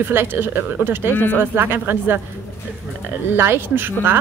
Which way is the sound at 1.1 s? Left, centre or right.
Left.